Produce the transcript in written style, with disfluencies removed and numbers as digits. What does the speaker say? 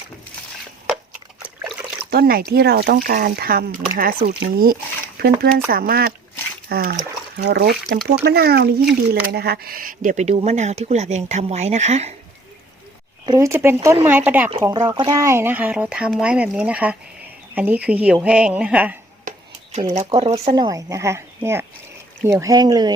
ต้นไหนที่เราต้องการทำนะคะ สูตรนี้เพื่อนๆสามารถ รดจำพวกมะนาวนี่ยิ่งดีเลยนะคะ เดี๋ยวไปดูมะนาวที่กุหลาบแดงทำไว้นะคะ หรือจะเป็นต้นไม้ประดับของเราก็ได้นะคะ เราทำไว้แบบนี้นะคะ อันนี้คือเหี่ยวแห้งนะคะ เห็นแล้วก็รดซะหน่อยนะคะ เนี่ย เหี่ยวแห้งเลย